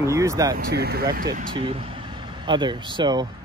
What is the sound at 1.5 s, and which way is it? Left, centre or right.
Speech, centre.